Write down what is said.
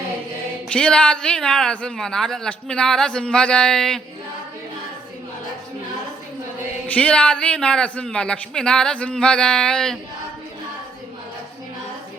Kshiradri Narasimha Lakshmi Narasimha Jai. Kshiradri Narasimha Lakshmi Narasimha Jai.